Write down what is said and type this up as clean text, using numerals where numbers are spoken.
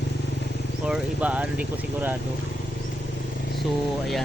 Or Ibaan, di ko sigurado. So ayan.